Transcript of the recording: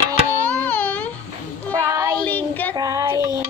Crying, crying.